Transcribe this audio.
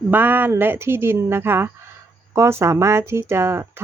บ้านและที่ดินนะคะ ก็สามารถที่จะ